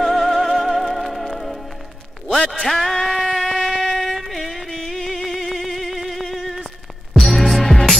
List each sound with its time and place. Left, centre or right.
0.0 s music: centre
2.2 s a man's voice: centre
2.7 s a sound: centre
7.2 s music: centre